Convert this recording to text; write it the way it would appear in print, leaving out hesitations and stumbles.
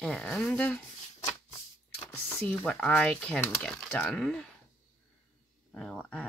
And see what I can get done. I will